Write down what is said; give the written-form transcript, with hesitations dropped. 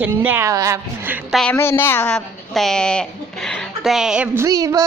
Channel ครับ แต่ไม่แน่ครับ แต่ FC เบอ